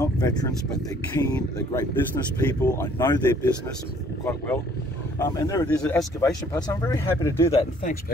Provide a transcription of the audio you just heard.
Not veterans, but they're keen, they're great business people. I know their business quite well. And there it is, an excavation part. So I'm very happy to do that. And thanks, Pete.